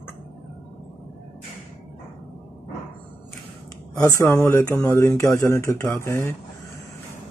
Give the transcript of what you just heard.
अस्सलाम वालेकुम नाज़रीन, क्या हाल चाल है? ठीक ठाक हैं।